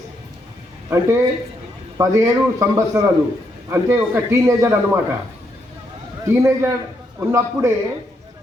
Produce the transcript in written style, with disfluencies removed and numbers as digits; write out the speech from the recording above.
అంటే 17 సంవత్సరాలు, అంటే ఒక టీనేజర్ అన్నమాట. టీనేజర్ ఉన్నప్పుడే.